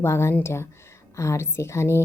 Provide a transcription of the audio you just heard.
বাগানটা। আর সেখানে।